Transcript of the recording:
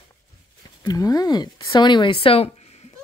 What? So anyway, so.